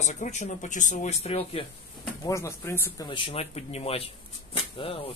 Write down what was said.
Закручена по часовой стрелке, можно, в принципе, начинать поднимать. Да, вот.